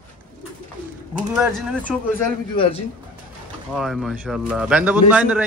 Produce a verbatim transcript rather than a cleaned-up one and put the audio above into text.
Bu güvercinimiz çok özel bir güvercin. Ay maşallah. Ben de bunun aynı renk.